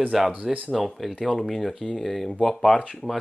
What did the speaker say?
Pesados. Esse não, ele tem alumínio aqui em boa parte, mas